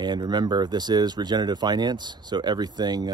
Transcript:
And remember, this is regenerative finance, so everything